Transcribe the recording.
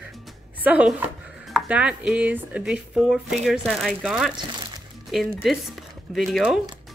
So that is the 4 figures that I got in this video.